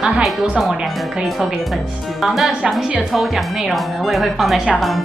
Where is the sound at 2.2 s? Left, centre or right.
Centre.